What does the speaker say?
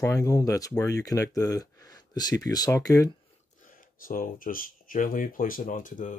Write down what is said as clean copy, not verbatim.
Triangle, that's where you connect the CPU socket. So just gently place it onto the